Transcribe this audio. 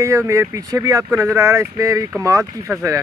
ये मेरे पीछे भी आपको नज़र आ रहा है, इसमें भी कमाद की फसल है।